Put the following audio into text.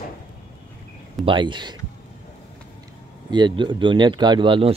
22। ये donate card वालों।